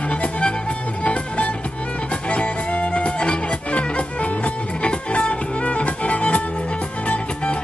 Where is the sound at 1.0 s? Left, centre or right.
Left.